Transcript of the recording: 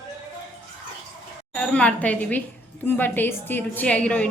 Serve ಮಾಡ್ತಾಯಿದ್ದೀವಿ. ತುಂಬ tasty, ರುಚಿಯಾಗಿರೋ.